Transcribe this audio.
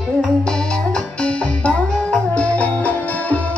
Pengantin baru.